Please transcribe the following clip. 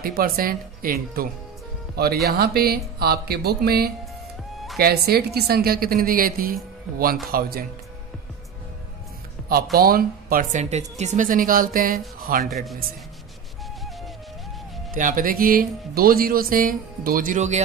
30% into, और यहाँ पे आपके बुक में कैसेट की संख्या कितनी दी गई थी, 1000 अपॉन परसेंटेज किस में से निकालते हैं, 100 में से। तो यहाँ पे देखिए 2 0 से 2 0 गया।